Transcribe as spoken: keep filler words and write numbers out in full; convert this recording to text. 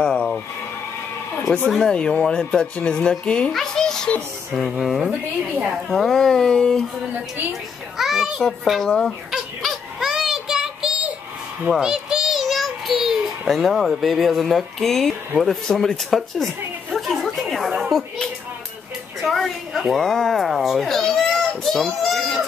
Oh. What's the matter? You don't want him touching his nookie? Mm-hmm. What's the baby have? Hi. Is it a nookie? What's up, fella? What? I know, the baby has a nookie. What if somebody touches it? Look, he's looking at it. Sorry. Okay. Wow. Some...